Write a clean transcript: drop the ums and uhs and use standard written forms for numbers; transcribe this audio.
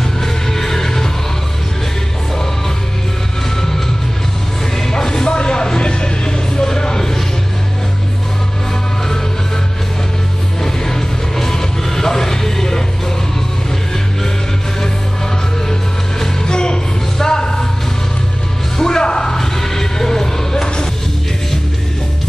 Marcin Marian, 205 kg. Start! Góra!